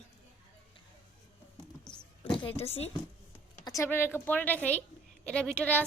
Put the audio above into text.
দেখাইতেছি। আচ্ছা, আপনাদেরকে পরে দেখাই। এটা ভিতরে।